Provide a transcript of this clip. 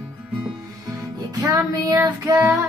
You caught me off guard.